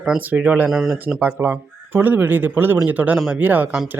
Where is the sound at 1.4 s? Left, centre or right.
Right.